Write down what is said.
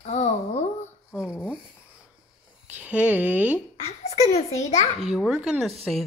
O. O. K. I was gonna say that. You were gonna say